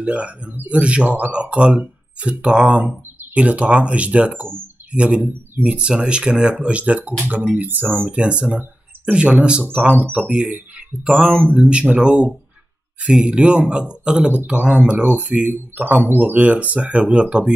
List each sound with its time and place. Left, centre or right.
0.0 s a man's voice: right
8.1 s a man's voice: right
9.7 s a man's voice: right
11.3 s speech: right
12.0 s a man's voice: right
16.3 s a man's voice: right